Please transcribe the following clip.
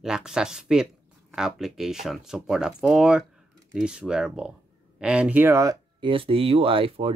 Laxasfit application support app for this wearable. And here is the UI for